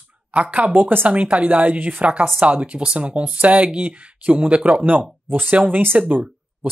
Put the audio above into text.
Acabou com essa mentalidade de fracassado, que você não consegue, que o mundo é cruel. Não, você é um vencedor.